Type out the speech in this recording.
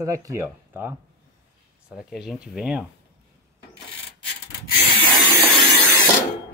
Essa daqui, ó, tá? Essa daqui a gente vem, ó.